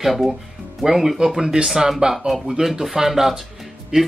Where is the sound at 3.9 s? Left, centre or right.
Right.